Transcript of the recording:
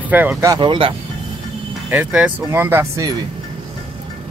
Feo el carro, ¿verdad? Este es un Honda Civic.